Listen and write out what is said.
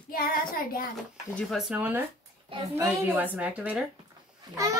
Yeah, that's our daddy. Did you put snow in there? All right, do you want some activator? Yeah.